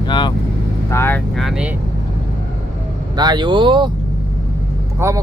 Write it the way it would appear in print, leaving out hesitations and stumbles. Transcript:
เอาตายงานนี้ ได้อยู่ เขามา